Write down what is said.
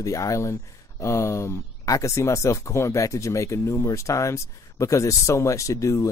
The island. I could see myself going back to Jamaica numerous times because there's so much to do.